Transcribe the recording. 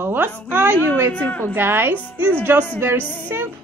What are you waiting for, guys? It's just very simple.